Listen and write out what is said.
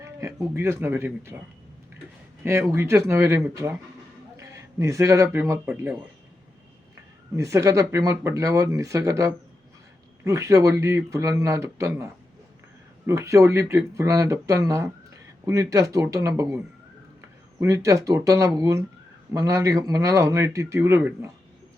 हे उगीचच नव्हे रे मित्रा, हे उगीचच नव्हे रे मित्रा. निसर्गाच्या प्रेमात पडल्यावर, निसर्गाच्या प्रेमात पडल्यावर, निसर्गाच्या वृक्षवल्ली फुलांना जपताना, वृक्षवल्ली फुलांना जपताना, कुणी त्यास तोडताना बघून, कुणी त्यास तोडताना बघून मनाला होणारी ती तीव्र वेदना.